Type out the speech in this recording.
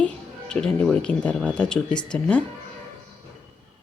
చూడండి, ఉడికిన తర్వాత చూపిస్తున్నా.